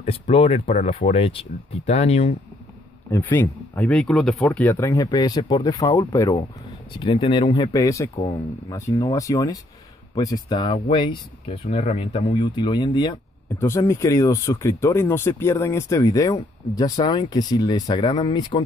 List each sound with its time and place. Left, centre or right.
0.0 s speech: left
3.1 s speech: centre